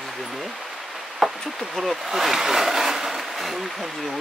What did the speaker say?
でね、ちょっとこれはここでこういう感じで。